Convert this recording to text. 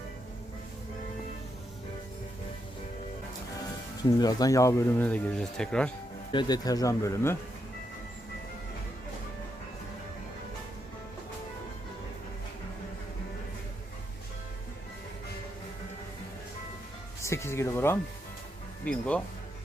Şimdi birazdan yağ bölümüne de gireceğiz tekrar. Ve deterjan bölümü. 8 kilogram Bingo.